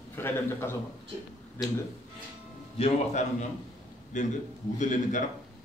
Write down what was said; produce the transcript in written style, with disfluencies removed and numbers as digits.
Fexe dem ca kaso ba, dégg nga, jéem a waxtaan ak ñoom, dégg nga, wutal leen garab.